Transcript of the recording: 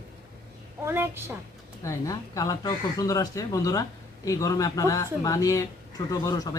অনেক স্বাদ। তাই না? কালারটাও খুব সুন্দর আসছে। বন্ধুরা, এই গরমে আপনারা বানিয়ে ছোট বড় সবাই।